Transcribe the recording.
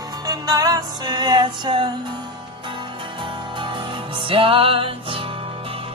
На рассвете. Взять.